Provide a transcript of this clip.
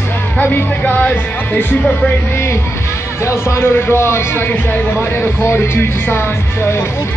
Come meet the guys. They're super friendly. They'll sign autographs. Like I say, they might have a card or two to sign. So.